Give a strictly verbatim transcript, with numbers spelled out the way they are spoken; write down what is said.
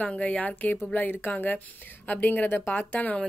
யார் கேப்பபிளாக இருக்காங்க அப்படிங்கிறத பார்த்தா நான்.